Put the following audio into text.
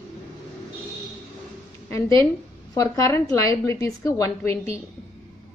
And then for current liabilitiesக்கு 120.